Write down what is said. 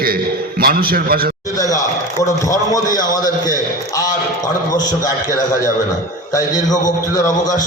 মানুষের পাশে থাকা কোনো ধর্ম দিয়ে আমাদেরকে আর ভারতবর্ষকে আটকে রাখা যাবে না। তাই দীর্ঘ বক্তৃতার অবকাশ।